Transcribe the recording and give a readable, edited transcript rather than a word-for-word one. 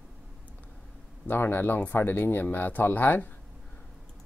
Da har den ei lang, ferdig linje med tall her.